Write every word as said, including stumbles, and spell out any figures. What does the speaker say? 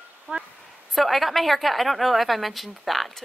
So I got my haircut. I don't know if I mentioned that.